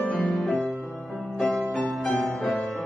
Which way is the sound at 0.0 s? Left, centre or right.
Left.